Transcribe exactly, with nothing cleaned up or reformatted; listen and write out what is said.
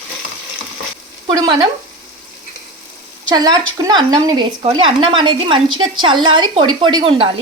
ఇప్పుడు మనం చల్లార్చుకున్న అన్నంని వేసుకోవాలి. అన్నం అనేది మంచిగా చల్లారి పొడి పొడిగా ఉండాలి.